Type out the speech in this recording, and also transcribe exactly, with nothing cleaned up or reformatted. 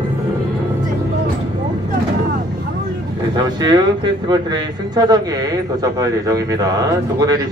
네, 잠시 후 페스티벌 트레인 승차장에 도착할 예정입니다. 두고 내리시.